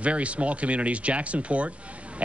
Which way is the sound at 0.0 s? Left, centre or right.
Right.